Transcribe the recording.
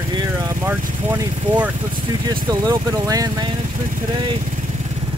Here, March 24th. Let's do just a little bit of land management today.